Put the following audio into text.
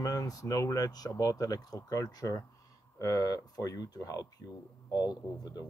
Knowledge about electroculture for you to help you all over the